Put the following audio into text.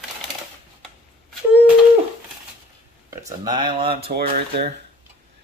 Ooh. That's a nylon toy right there.